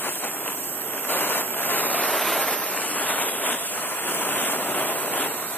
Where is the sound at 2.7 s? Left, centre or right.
Left.